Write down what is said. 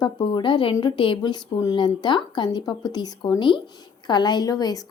పప్పు కూడా 2 టేబుల్ స్పూన్లంత కందిపప్పు తీసుకొని కళాయిలో.